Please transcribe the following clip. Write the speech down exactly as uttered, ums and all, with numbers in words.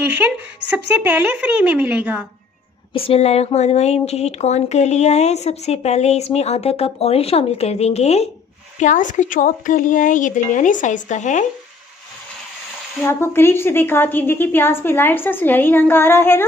सबसे पहले फ्री में मिलेगा। बिस्मिल्लाहिर्रहमानिर्रहीम। जी हीट को ऑन कर लिया है। सबसे पहले इसमें आधा कप ऑयल शामिल कर देंगे। प्याज को चॉप कर लिया है, ये दरमियाने साइज़ का है। मैं आपको करीब से दिखाती हूँ। देखिए प्याज पे लाइट सा सुनहरी रंग आ रहा है ना।